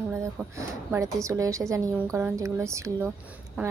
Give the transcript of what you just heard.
আমরা দেখো বাড়িতে চলে এসে যা নিয়মকানুন যেগুলো ছিল।